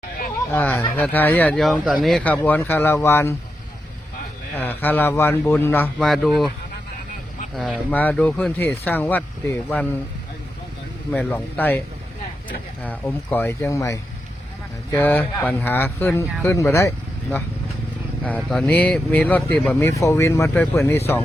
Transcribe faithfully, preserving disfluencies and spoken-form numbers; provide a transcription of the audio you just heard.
อ่าศรัทธาญาติโยมตอนนี้ขบวนคาราวาน อ่าคาราวานบุญเนาะมาดู อ่ามาดูพื้นที่สร้างวัดที่บ้าน แม่หลองใต้ อ่าอมก๋อยเชียงใหม่ อ่าเจอปัญหาขึ้นขึ้นมาได้เนาะ อ่าตอนนี้มีรถที่บ่มีโฟวินมาด้วยเปิดนี่สอง